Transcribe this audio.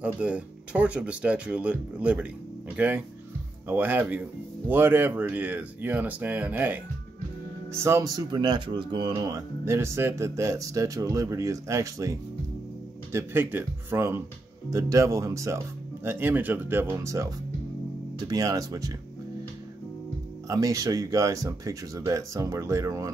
Of the torch of the Statue of Liberty, okay? Or what have you, whatever it is, you understand, hey, some supernatural is going on. It is said that that Statue of Liberty is actually depicted from the devil himself, an image of the devil himself, to be honest with you. I may show you guys some pictures of that somewhere later on.